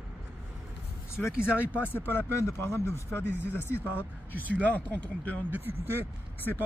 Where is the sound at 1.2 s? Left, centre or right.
Left.